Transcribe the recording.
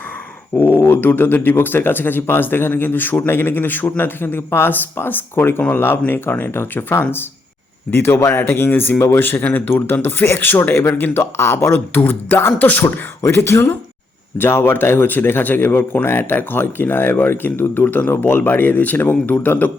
ও দুর্দান্ত ডিবক্সের কাছাকাছি পাস, দেখানে কিন্তু শুট না, এখানে কিন্তু শুট না, এখান থেকে পাস পাস করে কোনো লাভ নেই, কারণ এটা হচ্ছে ফ্রান্স। দ্বিতীয়বার অ্যাটাকিং জিম্বাবুয়ে, সেখানে দুর্দান্ত ফেক শট, এবার কিন্তু আবারও দুর্দান্ত শট। ওইটা কি হলো? যা হবার তাই হচ্ছে। দেখা যাক এবার কোনো অ্যাটাক হয় কি না। এবার কিন্তু দুর্দান্ত বল বাড়িয়ে দিয়েছেন এবং দুর্দান্ত।